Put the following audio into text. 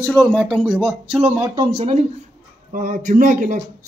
ཕྱི་ལོགས་ལ་མར་བཀྲམ་གི་ཡོད་པ། ཕྱི་ལོགས་མར་བཀྲམ་ཟེར་ན་ནི། གྲིབ་ནག་གི་ལ།